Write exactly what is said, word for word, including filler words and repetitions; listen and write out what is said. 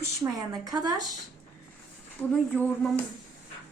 Yapışmayana kadar bunu yoğurmamız.